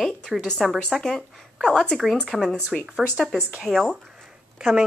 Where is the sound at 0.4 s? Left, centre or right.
Centre.